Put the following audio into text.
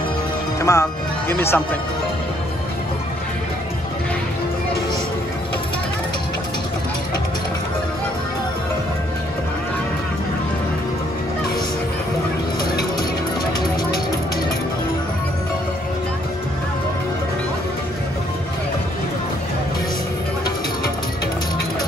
Come on, give me something.